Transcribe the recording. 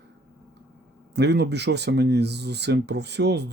Він обійшовся мені з усім про все, з